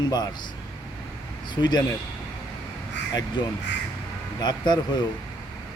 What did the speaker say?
Burst সুইডেনের একজন doctor হয়েও।